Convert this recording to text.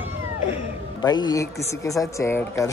भाई ये किसी के साथ चैट कर।